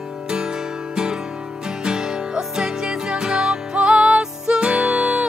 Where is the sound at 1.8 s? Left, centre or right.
Centre.